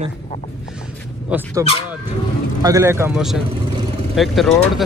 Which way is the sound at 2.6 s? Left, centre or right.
Centre.